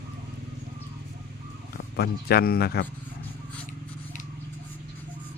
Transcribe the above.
ครับวันจันทร์นะครับ